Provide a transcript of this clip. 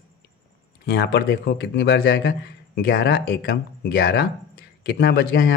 यहाँ पर देखो कितनी बार जाएगा, 11 एकम 11, कितना बच गया यहाँ।